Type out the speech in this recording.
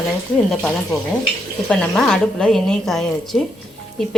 அளவுக்கு இந்த பதம் போகும். இப்போ நம்ம அடுப்பில் எண்ணெயை காய வச்சு இப்போ